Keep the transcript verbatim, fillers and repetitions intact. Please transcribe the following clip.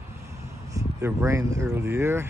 It rained earlier.